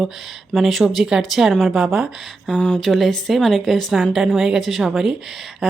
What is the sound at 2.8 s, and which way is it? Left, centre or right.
Speech, centre.